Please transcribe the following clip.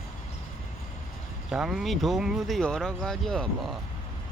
장미 종류도 여러 가지요. 뭐.